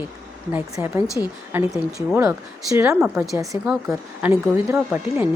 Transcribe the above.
नाईक साहेबांची आणि त्यांची ओळख श्रीराम आपाजी आसेगावकर आणि गोविंदराव पाटील यांनी.